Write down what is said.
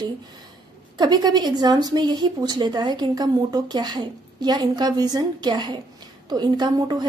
कभी कभी एग्जाम्स में यही पूछ लेता है कि इनका मोटो क्या है या इनका विजन क्या है। तो इनका मोटो है।